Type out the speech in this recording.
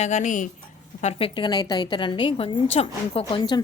కానీ పర్ఫెక్ట్గానే అయితే అవుతారండి. కొంచెం ఇంకో కొంచెం.